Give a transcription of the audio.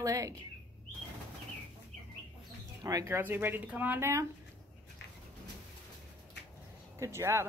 Leg. All right, girls, are you ready to come on down? Good job.